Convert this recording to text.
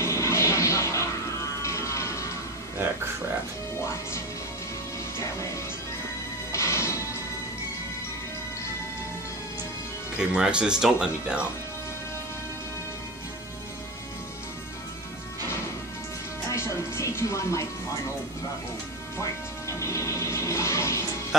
Ah, crap. What? Damn it. Okay, Meraxes, don't let me down. I shall take you on my final battle. Fight!